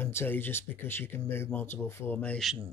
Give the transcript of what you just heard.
Just because you can move multiple formations.